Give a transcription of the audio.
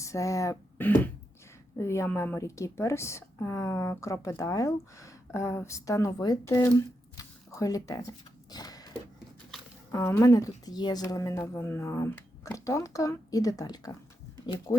Це via Memory Keepers Crocodile встановити холітени. У мене тут є заламінована картонка і деталька, яку